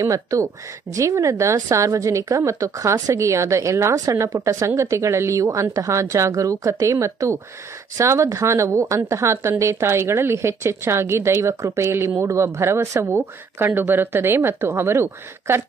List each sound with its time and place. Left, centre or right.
0.0 s a woman's voice: right